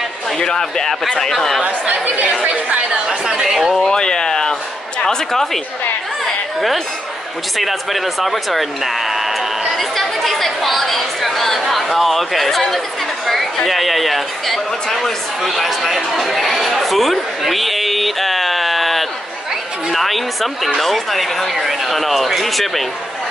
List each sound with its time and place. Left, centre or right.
0.4 s speech: centre
1.6 s speech: right
2.4 s chatter: right
2.9 s chatter: centre
3.9 s a sound: centre
5.0 s speech: centre
6.2 s chatter: centre
7.5 s a sound: centre
13.7 s speech: centre